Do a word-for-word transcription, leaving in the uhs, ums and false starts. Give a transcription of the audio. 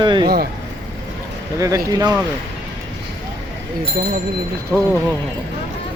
হ্যাঁ। তাহলে এটা কি নাম হবে? এই কমলাপুর। ও হো হো।